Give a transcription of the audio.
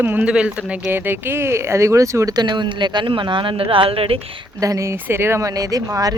ముందు వెళ్తున్న గేదెకి అది కూడా చూడుతూనే ఉందిలే, కానీ మా నాన్న అన్నారు ఆల్రెడీ దాని శరీరం అనేది మారి.